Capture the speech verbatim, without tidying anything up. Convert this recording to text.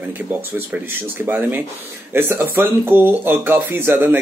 के box office predictions के बारे में। इस फिल्म को काफी ज्यादा।